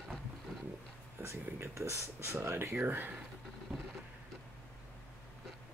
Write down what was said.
Let's see if we can get this side here.